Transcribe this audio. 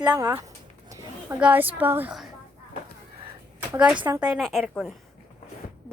Lang ah. Mag-ayos pa ako. Mag-ayos lang tayo ng aircon.